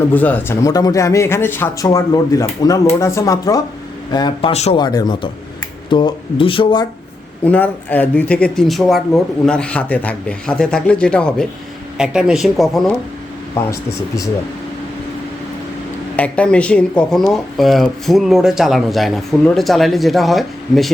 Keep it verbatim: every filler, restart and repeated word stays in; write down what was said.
বোঝা যাচ্ছে না। মোটামুটি আমি এখানে সাতশো ওয়াট লোড দিলাম, ওনার লোড আছে মাত্র পাঁচশো ওয়াটের মতো। তো দুশো ওয়াট উনার, দুই থেকে তিনশো ওয়াট লোড উনার হাতে থাকবে। হাতে থাকলে যেটা হবে, একটা মেশিন কখনো পাঁচতেছে পিছিয়ে যাবে, একটা মেশিন কখনো ফুল লোডে চালানো যায় না। ফুল লোডে চালাইলে যেটা হয়, মেশিন।